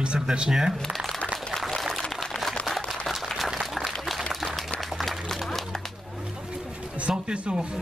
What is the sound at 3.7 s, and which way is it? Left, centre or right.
Applause, centre.